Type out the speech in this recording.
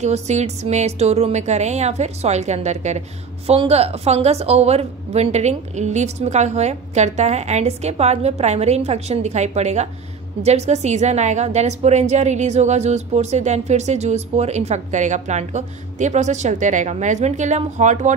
कि वो सीड्स में स्टोर रूम में करें या फिर सॉइल के अंदर करें। Fungus over wintering leaves में का है करता है एंड इसके बाद में प्राइमरी इन्फेक्शन दिखाई पड़ेगा जब इसका सीजन आएगा। Then sporangia release होगा जूस्पोर से, then फिर से जूस्पोर इन्फेक्ट करेगा प्लांट को, तो ये प्रोसेस चलते रहेगा। मैनेजमेंट के लिए हम हॉट वाटर